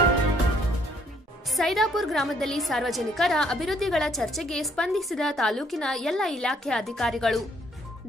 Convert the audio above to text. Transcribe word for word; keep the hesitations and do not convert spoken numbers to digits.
ಸೈದಾಪುರ್ ಗ್ರಾಮದಲ್ಲಿ ಸಾರ್ವಜನಿಕರ ಅಭಿವೃದ್ಧಿಗಳ ಚರ್ಚೆಗೆ ಸ್ಪಂದಿಸಿದ ತಾಲೂಕಿನ ಎಲ್ಲ ಇಲಾಖೆಯ ಅಧಿಕಾರಿಗಳು.